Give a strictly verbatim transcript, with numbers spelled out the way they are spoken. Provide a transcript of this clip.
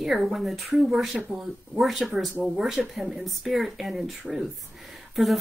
When the true worship worshipers will worship him in spirit and in truth. For the